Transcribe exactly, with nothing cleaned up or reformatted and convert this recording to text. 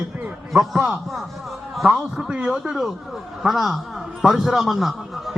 గొప్ప సాంస్కృతిక యోధుడు మన పరశురామన్న.